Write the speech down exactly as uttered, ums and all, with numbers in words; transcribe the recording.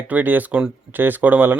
Activate చేసుకు చేసుకోవడం వలన.